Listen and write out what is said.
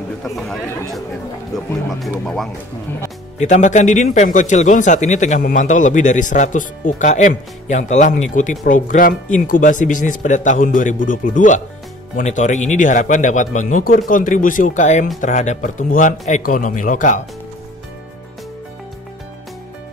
Juta per hari omsetnya, 25 kilo bawang. Ditambahkan Didin, Pemkot Cilegon saat ini tengah memantau lebih dari 100 UKM yang telah mengikuti program inkubasi bisnis pada tahun 2022. Monitoring ini diharapkan dapat mengukur kontribusi UKM terhadap pertumbuhan ekonomi lokal.